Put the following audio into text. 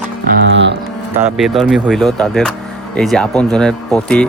তারা বেধর্মী হইলেও তাদের এই যে আপনজনের প্রতি।